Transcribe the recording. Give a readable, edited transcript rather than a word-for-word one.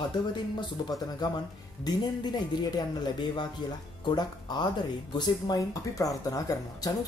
හදවතින්ම සුබ පතන ගමන් දිනෙන් දින ඉදිරියට යන්න ලැබේවා කියලා ගොඩක් ආදරයෙන් ගොසිප් මයින් අපි ප්‍රාර්ථනා කරනවා. චනු.